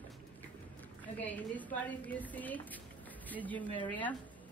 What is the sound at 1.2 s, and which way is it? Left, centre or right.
A woman's voice, centre.